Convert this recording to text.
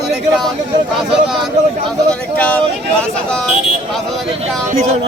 5000, 5000 51, 5000, 5000 51।